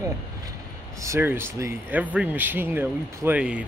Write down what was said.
Seriously, every machine that we played.